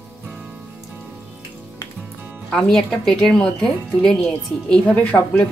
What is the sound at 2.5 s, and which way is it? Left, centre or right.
A woman's voice, centre.